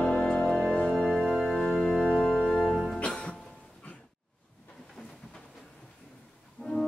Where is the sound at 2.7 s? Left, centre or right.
Centre.